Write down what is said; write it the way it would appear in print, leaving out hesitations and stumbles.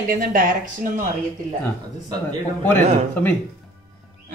Direction ഒന്നും അറിയത്തില്ല. പോരെ സമയം.